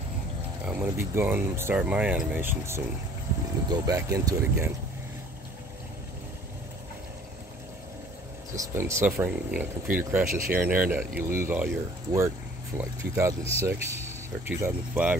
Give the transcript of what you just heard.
I'm going to be going to start my animation soon. I'm going to go back into it again. Just been suffering, computer crashes here and there that you lose all your work from like 2006 or 2005.